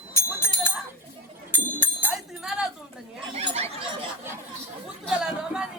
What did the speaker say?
புத்தி இல்லடா. வயித்துக்கு என்னடா சொல்ற நீ? கூத்துக்கலாண்டு உக்காந்து.